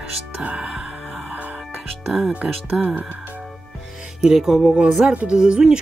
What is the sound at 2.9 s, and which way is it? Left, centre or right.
Speech, right.